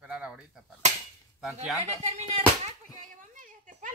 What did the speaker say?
Esperar ahorita para tanteando. Terminé de regar, pues yo llevo medio este palo.